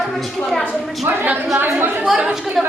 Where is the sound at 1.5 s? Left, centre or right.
Right.